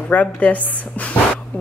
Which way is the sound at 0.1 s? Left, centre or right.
Left.